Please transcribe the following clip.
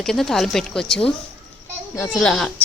కింద తాళం పెట్టుకోవచ్చు. అసలు.